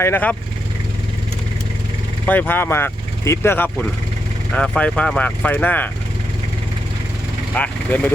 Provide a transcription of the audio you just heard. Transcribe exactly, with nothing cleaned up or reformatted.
นะครับ ไฟพาหมากติดนะครับคุณ อ่าไฟพาหมากไฟหน้า ไปเดินไปดู